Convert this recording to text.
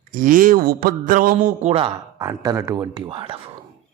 ఏ ఉపద్రవము కూడా అంటనటువంటి వాడవు.